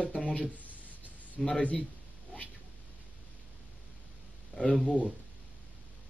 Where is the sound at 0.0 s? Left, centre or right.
Left.